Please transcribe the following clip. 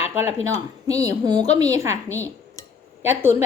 ก่อนละพี่น้อง นี่หูก็มีค่ะ นี่ ยาตุน